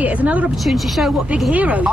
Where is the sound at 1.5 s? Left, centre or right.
Centre.